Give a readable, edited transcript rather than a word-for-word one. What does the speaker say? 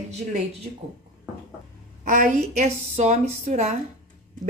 De leite de coco. Aí é só misturar.